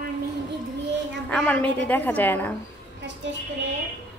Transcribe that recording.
আমার মেহেদি দেখা যায় না। করে।